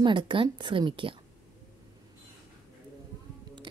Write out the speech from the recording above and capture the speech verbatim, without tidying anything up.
മടക്കാൻ ശ്രമിക്കുക.